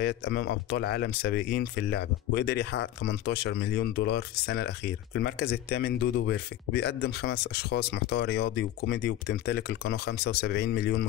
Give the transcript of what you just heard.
أمام أبطال عالم سابقين في اللعبة، وقدر يحقق 18 مليون دولار في السنة الأخيرة. في المركز الثامن دودو بيرفكت، وبيقدم 5 أشخاص محتوى رياضي وكوميدي، وبتمتلك القناة 75 مليون.